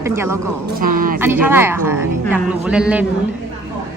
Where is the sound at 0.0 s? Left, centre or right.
Centre.